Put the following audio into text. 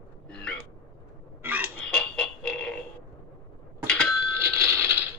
No. No.